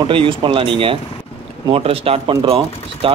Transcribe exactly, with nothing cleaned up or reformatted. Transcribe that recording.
மோட்டரை யூஸ் பண்ணலாம். நீங்கள் மோட்டரை ஸ்டார்ட் பண்ணுறோம். ஸ்டார்ட்.